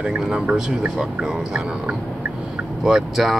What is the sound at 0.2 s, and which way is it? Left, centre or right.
Speech, centre.